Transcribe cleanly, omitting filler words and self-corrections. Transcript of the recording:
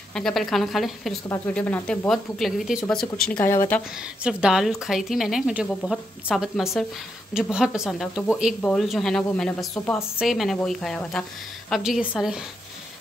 मैं कहा पहले खाना खा लें, फिर उसके बाद वीडियो बनाते हैं। बहुत भूख लगी हुई थी, सुबह से कुछ नहीं खाया हुआ था, सिर्फ दाल खाई थी मैंने। मुझे वो बहुत साबुत मसर मुझे बहुत पसंद है, तो वो एक बाउल जो है ना वो मैंने बस सुबह से मैंने वो ही खाया हुआ था। अब जी ये सारे।